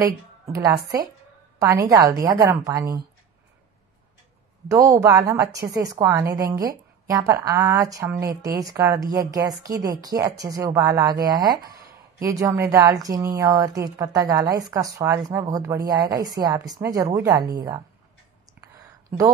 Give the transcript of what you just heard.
एक गिलास से पानी डाल दिया, गर्म पानी। 2 उबाल हम अच्छे से इसको आने देंगे। यहाँ पर आँच हमने तेज कर दी है गैस की। देखिए अच्छे से उबाल आ गया है। ये जो हमने दालचीनी और तेज़पत्ता डाला है, इसका स्वाद इसमें बहुत बढ़िया आएगा। इसे आप इसमें ज़रूर डालिएगा। 2